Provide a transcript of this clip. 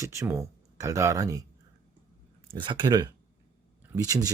맛있지 뭐. 달달하니. 사케를 미친듯이.